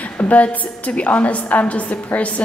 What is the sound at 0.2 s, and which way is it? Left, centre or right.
A woman's voice, left.